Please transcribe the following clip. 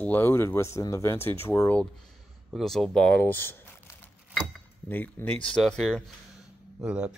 Loaded with in the vintage world. Look at those old bottles. Neat, neat stuff here. Look at that.